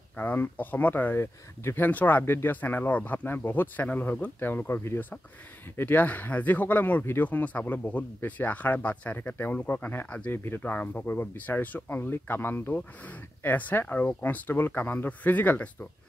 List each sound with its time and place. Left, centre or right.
0.1 s speech: left
1.9 s speech: left
10.3 s speech: left